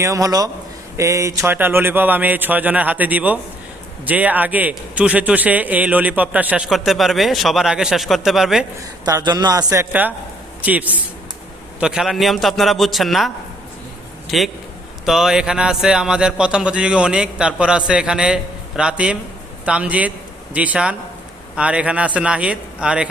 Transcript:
নিয়ম হলো এই 6টা ললিপপ আমি এই 6 জনের হাতে দিব। যে আগে চুষে চুষে এই ললিপপটা শেষ করতে পারবে, সবার আগে শেষ করতে পারবে, তার জন্য আছে একটা চিপস। তো খেলার নিয়ম তো আপনারা বুঝছেন না, ঠিক? তো এখানে আছে আমাদের প্রথম প্রতিযোগী অনিক, তারপর আছে এখানে রাতিম, তামজিদ, জিশান, আর এখানে আছে নাহিদ, আর এখানে।